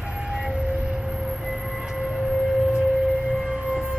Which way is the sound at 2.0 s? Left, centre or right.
Centre.